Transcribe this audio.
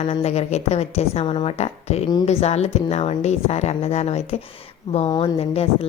దగ్గరికి అయితే వచ్చేసామన్నమాట. 2 సార్లు తిన్నామండి. ఈసారి అన్నదానం అయితే బాగుందండి అసలు.